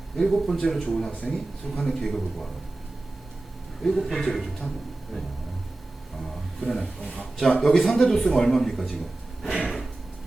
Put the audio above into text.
일곱 번째로 좋은 학생이 속하는 계급을 구하라. 일곱 번째로 좋다? 네. 아, 그러네. 자, 여기 상대도수가 얼마입니까, 지금?